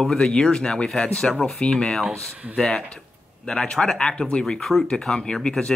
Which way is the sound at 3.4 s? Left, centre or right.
Centre.